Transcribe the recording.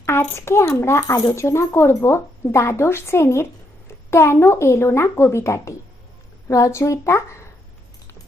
আজকে আমরা আলোচনা করব দ্বাদশ শ্রেণীর কেন এলো না কবিতাটি। রচয়িতা।